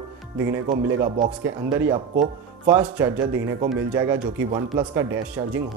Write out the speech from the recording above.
देखने को मिलेगा। बॉक्स के अंदर ही आपको फास्ट चार्जर देखने को मिल जाएगा जो कि OnePlus का डैश चार्जिंग।